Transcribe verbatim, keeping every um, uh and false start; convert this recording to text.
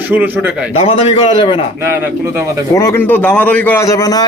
ষোলোশো টাকায়। দামাদামি করা যাবে না। না না, কোনো দামাদামি। কোনো কিন্তু দামাদামি করা যাবে না।